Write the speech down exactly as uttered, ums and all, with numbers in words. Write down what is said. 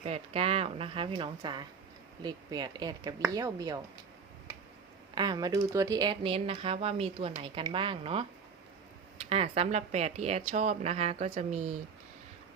แปดเก้านะคะ พี่น้องจ๋า เลขแปดแอดกับเบี้ยวเบี้ยว อ่ามาดูตัวที่แอดเน้นนะคะ ว่ามีตัวไหนกันบ้างเนาะ อ่าสำหรับแปดที่แอดชอบนะคะ ก็จะมี